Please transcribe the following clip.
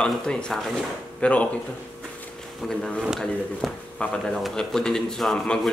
Ano to eh, sa akin. Pero okay to. Magandang kalidad nito. Papadala ko. Kaya pwede din sa magulang.